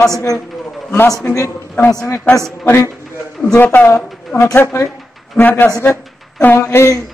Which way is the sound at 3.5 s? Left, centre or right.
Left.